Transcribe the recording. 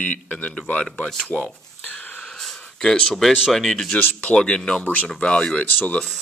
And then divided by 12. Okay, so basically I need to just plug in numbers and evaluate. So the